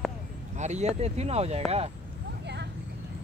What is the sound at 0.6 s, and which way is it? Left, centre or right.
Speech, right.